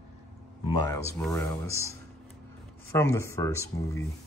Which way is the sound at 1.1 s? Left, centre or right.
Centre.